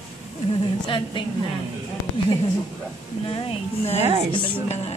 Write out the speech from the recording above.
Something na. Nice. Nice. Nice.